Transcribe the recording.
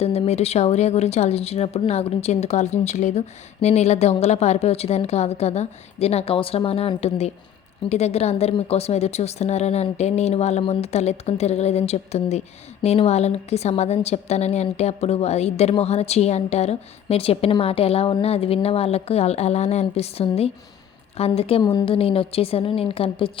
మీరు శౌర్య గురించి ఆలోచించినప్పుడు నా గురించి ఎందుకు ఆలోచించలేదు? నేను ఇలా దొంగలా పారిపోయి వచ్చేదాన్ని కాదు కదా, ఇది నాకు అవసరమా అంటుంది. ఇంటి దగ్గర అందరు మీకోసం ఎదురు చూస్తున్నారని అంటే నేను వాళ్ళ ముందు తలెత్తుకుని తిరగలేదని చెప్తుంది. నేను వాళ్ళకి సమాధానం చెప్తానని అంటే అప్పుడు ఇద్దరి మొహాన చీ అంటారు. మీరు చెప్పిన మాట ఎలా ఉన్నా అది విన్న వాళ్ళకు అలానే అనిపిస్తుంది. అందుకే ముందు నేను వచ్చేసాను. నేను